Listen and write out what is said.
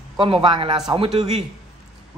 Con màu vàng này là 64 GB.